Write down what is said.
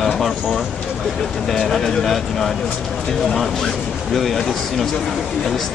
Par 4, and then other than that, I didn't do much. Really, I just.